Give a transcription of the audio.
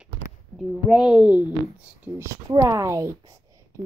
Do raids, do strikes, do